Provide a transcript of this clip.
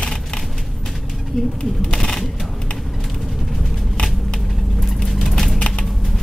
请紧握扶手。